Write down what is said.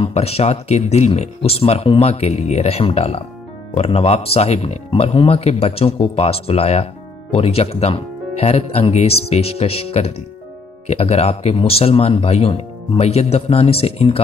प्रसाद के दिल में उस मरहुमा के लिए रहम डाला और नवाब साहिब ने मरहुमा के बच्चों को पास बुलाया और यकदम हैरत अंगेज पेशकश कर दी कि अगर आपके मुसलमान भाइयों ने मैयत दफनाने से इनकार।